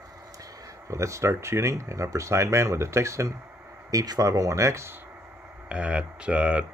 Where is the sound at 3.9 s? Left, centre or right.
Right.